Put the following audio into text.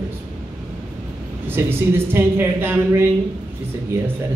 She said, you see this 10-carat diamond ring? She said, yes, that